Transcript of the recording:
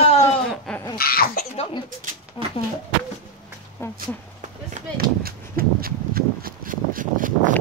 Don't do Just spit.